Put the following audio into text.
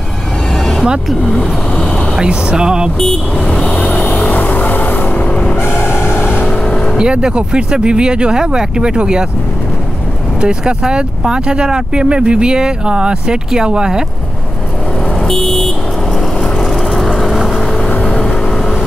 मतलब भाई साहब ये देखो फिर से VVA जो है वो एक्टिवेट हो गया। तो इसका शायद 5000 RPM में VVA set किया हुआ है।